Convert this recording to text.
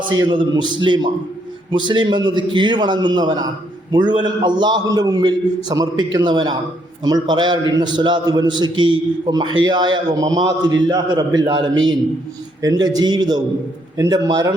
എന്നത് മുസ്ലിമാണ്. മുസ്ലിം എന്നത് കീഴ്വണങ്ങുന്നവനാണ്, മുഴുവനും അള്ളാഹുവിന്റെ മുമ്പിൽ സമർപ്പിക്കുന്നവനാണ്. നമ്മൾ പറയാറുണ്ട്, ഇന്ന സ്വലാത്തി വനുസുക്കി വ മഹ്യായ വ മമാത്തി ലില്ലാഹി റബ്ബിൽ ആലമീൻ. എന്റെ ജീവിതവും എന്റെ മരണ.